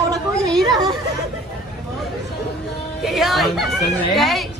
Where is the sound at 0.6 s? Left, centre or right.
Centre.